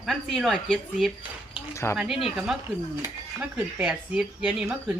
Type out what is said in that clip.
มัน 470 ครับ มาที่นี่ก็มาขึ้น 80 เดี๋ยวนี้มาขึ้น